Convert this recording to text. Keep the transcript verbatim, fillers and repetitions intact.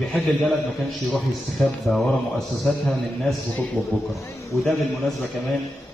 بيحب البلد ما كانش يروح يستخبى ورا مؤسساتها من ناس بتطلب بكره. وده بالمناسبة كمان.